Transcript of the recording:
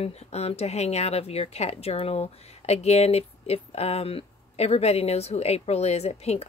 To hang out of your cat journal. Again, if everybody knows who April is at Pink.